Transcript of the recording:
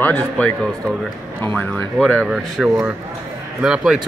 I just play Ghost Ogre. Oh my lord. Whatever, sure. And then I play 2.